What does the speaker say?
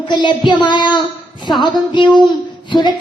ലഭ്യമായ സ്വാതന്ത്ര്യവും സുരക്ഷ.